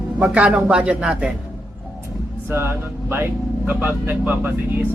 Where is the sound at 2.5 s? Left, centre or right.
Right.